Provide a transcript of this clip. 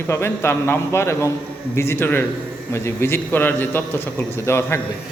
পাবেন, তার নাম্বার এবং ভিজিটরের যে ভিজিট করার যে তথ্য সকল কিছু দেওয়া থাকবে।